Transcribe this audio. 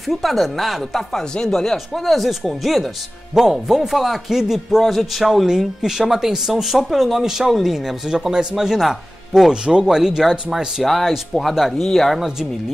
Fio tá danado, tá fazendo ali as coisas escondidas. Bom, vamos falar aqui de Project Shaolin, que chama atenção só pelo nome Shaolin, né? Você já começa a imaginar. Pô, jogo ali de artes marciais, porradaria, armas de